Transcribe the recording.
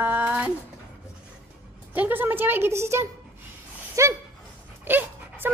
Chan, kok sama cewek gitu sih, Chan? Chan, sama.